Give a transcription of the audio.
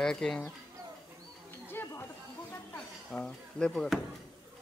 के? जे भयो त। ले पकड़।